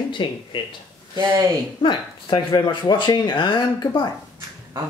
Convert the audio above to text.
Painting it. Yay! Right, thank you very much for watching, and goodbye.